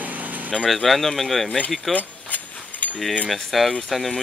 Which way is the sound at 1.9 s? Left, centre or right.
Left.